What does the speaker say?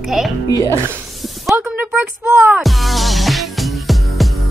Okay. Yeah. Welcome to Brooke's Vlog!